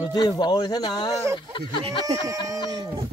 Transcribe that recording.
Twb vauv thiab na.